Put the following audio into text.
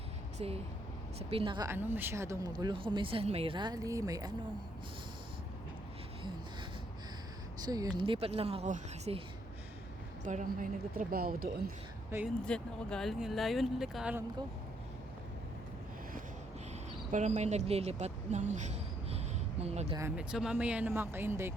Kasi sa pinaka ano, masyadong magulo. Kung minsan may rally, may ano. Yun. So yun, lipat lang ako kasi parang may nagtatrabaho doon. Ayun, dyan ako galing. Ang layo ng likaran ko. Parang may naglilipat ng mga gamit. So mamaya naman kainday.